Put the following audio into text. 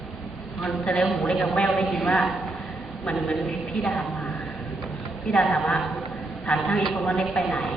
พอเสร็จแล้วหูเล็กกับแววได้ยินว่า เหมือนพี่ดามา พี่ดาถามว่าถามช่างอีกคนว่าเล็กไปไหน